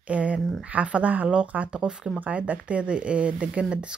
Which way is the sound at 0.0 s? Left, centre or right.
Right.